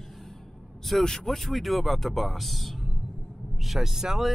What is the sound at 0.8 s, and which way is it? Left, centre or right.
Speech, centre.